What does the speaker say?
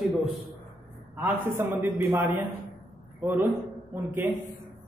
दोष, आंख से संबंधित बीमारियां और उनके।